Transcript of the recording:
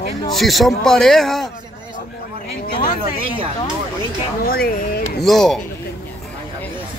Si son pareja. No de ella. No.